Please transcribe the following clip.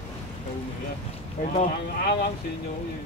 到未咧？未到。啱啱線咗好似。